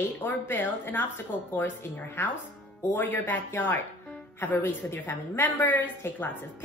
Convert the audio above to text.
Or build an obstacle course in your house or your backyard. Have a race with your family members, take lots of